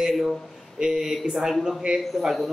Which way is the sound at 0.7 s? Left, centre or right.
Centre.